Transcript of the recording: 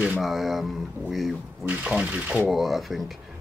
We can't recall, I think,